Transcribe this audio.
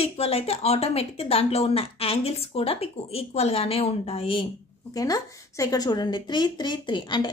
Equal అయితే ఆటోమేటిక్గా దాంట్లో ఉన్న యాంగిల్స్ కూడా మీకు ఈక్వల్గానే ఉంటాయి. ఓకేనా? సో ఇక్కడ చూడండి 3 3 3 అంటే.